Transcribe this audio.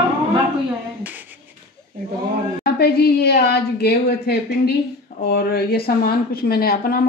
बाहर कोई आया है यहाँ पे जी। ये आज गए हुए थे पिंडी और ये सामान कुछ मैंने अपना।